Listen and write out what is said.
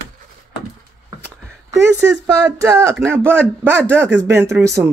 This is Baduk. Now, Baduk has been through some